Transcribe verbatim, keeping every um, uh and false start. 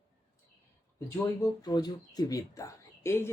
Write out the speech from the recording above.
জৈব প্রযুক্তিবিদ্যা, এই যে।